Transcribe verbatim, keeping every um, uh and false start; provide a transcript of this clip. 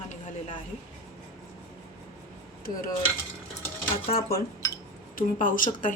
निघालेला आहे. तर आता आपण, तुम्ही पाहू शकता.